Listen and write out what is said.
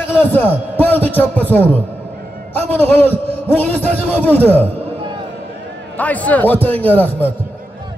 Qilasan? Bo'ldi, choppa sovrin. Ammo halol muxlislar nima bo'ldi? Qaysi? Otangga rahmat.